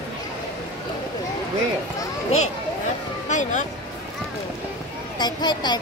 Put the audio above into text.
Where? Mẹ, hả? Hay nó. Tay thay tay.